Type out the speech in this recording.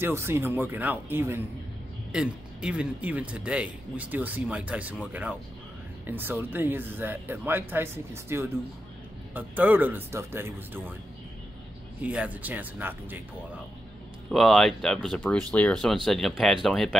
Still seen him working out, even today, we still see Mike Tyson working out. And so the thing is that if Mike Tyson can still do a third of the stuff that he was doing, he has a chance of knocking Jake Paul out. Well, I was a Bruce Lee or someone said, you know, pads don't hit back.